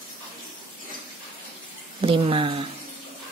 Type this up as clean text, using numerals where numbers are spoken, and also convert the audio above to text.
5.